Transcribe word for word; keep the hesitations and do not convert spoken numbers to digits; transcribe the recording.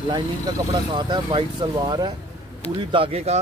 Lining का कपड़ा साथ है, वाइट सलवार है, पूरी धागे का।